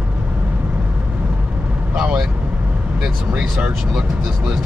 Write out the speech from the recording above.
I went, did some research and looked at this list.